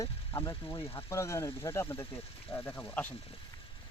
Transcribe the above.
আমরা একটু ওই হাত পরাগায়নের বিষয়টা আপনাদেরকে দেখাবো, আসেন তাহলে।